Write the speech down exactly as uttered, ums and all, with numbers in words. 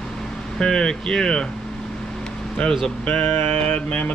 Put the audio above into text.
Heck yeah. That is a bad mama.